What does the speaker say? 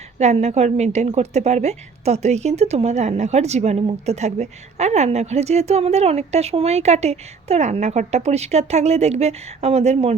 রান্নাঘর মেনটেন করতে পারবে, ততই কিন্তু তোমার রান্নাঘর জীবাণুমুক্ত থাকবে। আর রান্নাঘরে যেহেতু আমাদের অনেকটা সময় কাটে, তো রান্নাঘরটা পরিষ্কার থাকলে দেখবে আমাদের মন।